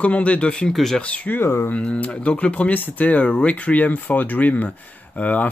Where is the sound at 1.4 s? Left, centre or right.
Left.